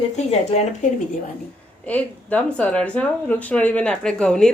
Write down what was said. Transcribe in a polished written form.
થઈ જાય એટલે એને ફેરવી દેવાની. એકદમ સરળ છે હો, રૂક્ષ્મણીબેન. આપણે ઘઉંની.